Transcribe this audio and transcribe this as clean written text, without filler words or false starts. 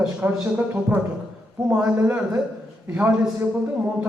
Karşıyaka, Topraklık. Bu mahallelerde ihalesi yapıldı, montaj.